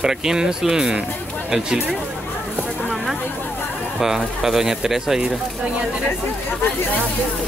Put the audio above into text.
¿Para quién es el chile? Para tu mamá. Para doña Teresa Ira. Doña Teresa.